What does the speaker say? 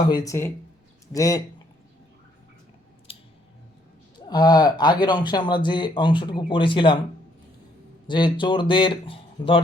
হয়েছে যে আগের অংশে আমরা যে অংশটুকু পড়েছিলাম যে চোরদের।